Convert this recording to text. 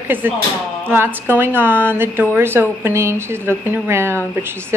Because lots going on. The door's opening. She's looking around, but she's